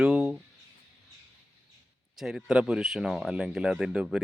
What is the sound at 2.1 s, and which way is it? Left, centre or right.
Speech, centre.